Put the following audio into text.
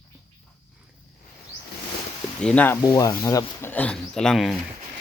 ที่หน้าบัวนะครับ กำลัง